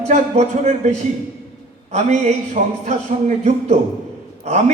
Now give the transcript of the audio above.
50 বছরের বেশি আমি এই সংস্থার সঙ্গে যুক্ত। আমি।